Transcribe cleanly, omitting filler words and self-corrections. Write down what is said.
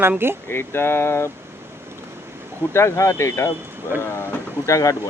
নাম কি? এটা খুঁটাঘাট, এটা খুঁটাঘাট বলে।